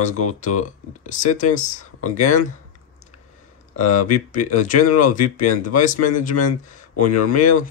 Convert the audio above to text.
Let's go to settings again, general VPN device management. On your mail,